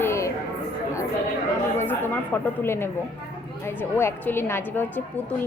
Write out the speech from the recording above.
আমি বলছি তোমার ফটো তুলে নেব। আর যে ও অ্যাকচুয়ালি নাচবে হচ্ছে পুতুল।